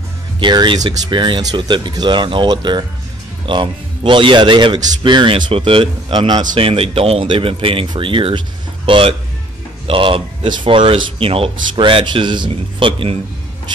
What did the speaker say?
Gary's experience with it, because I don't know what they're, well, yeah, they have experience with it. I'm not saying they don't. They've been painting for years. But as far as, you know, scratches and fucking